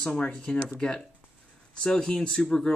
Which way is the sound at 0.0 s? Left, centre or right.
Left.